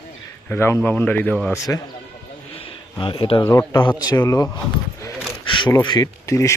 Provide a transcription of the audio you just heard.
Round boundary দেওয়া আছে। আর এটার রোডটা হচ্ছে হলো 16 ফিট 30।